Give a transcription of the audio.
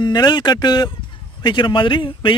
நிழல் கட்டு வைக்கிற மாதிரி வெயில்.